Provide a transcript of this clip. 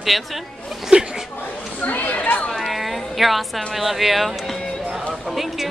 Dancing? You're awesome. I love you. Thank you.